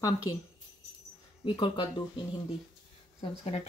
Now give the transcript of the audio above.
Pumpkin. We call kaddu in Hindi. So I'm just gonna